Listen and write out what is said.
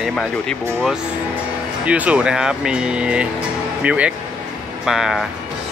นี้มาอยู่ที่บูธ อีซูซุนะครับ มี MU-X มา